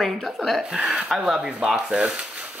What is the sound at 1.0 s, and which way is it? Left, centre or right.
Speech, centre.